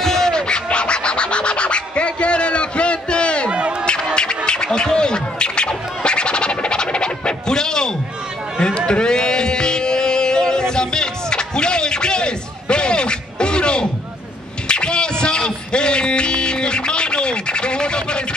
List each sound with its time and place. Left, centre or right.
0.0 s scratching: centre
0.3 s scratching: left
0.7 s music: left
3.4 s a sound: right
3.8 s music: left
8.5 s a sound: left
14.7 s music: left